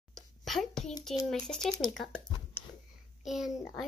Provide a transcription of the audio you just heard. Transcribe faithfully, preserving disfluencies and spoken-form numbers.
Part three of doing my sister's makeup. And I